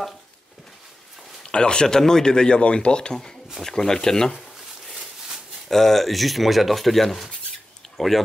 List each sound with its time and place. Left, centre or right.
1.5 s speech: centre
5.7 s speech: centre